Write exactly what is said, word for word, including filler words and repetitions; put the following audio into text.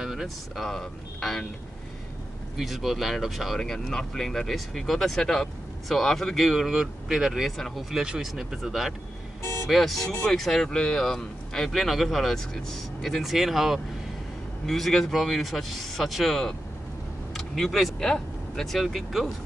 Minutes, um, and we just both landed up showering and not playing that race. We got that set up, so after the gig we're gonna go play that race and hopefully I'll show you snippets of that. But yeah, super excited to play. Um, I play in Agartala. It's, it's, it's insane how music has brought me to such, such a new place. Yeah, let's see how the gig goes.